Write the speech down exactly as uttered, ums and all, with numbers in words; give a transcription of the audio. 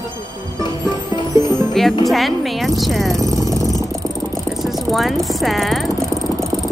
We have ten mansions. This is one cent.